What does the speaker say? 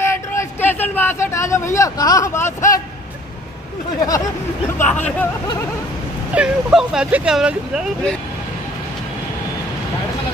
Metro station 62 आ जाओ भैया। कहाँ 62? भाग रहे हो। कैमरा।